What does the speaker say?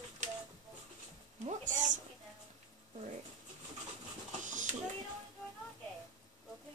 What's right here?